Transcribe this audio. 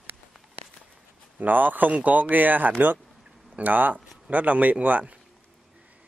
Nó không có cái hạt nước. Đó, rất là mịn các bạn.